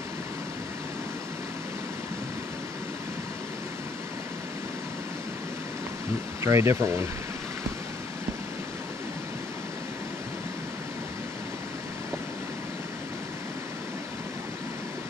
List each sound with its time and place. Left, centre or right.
6.4 s speech: right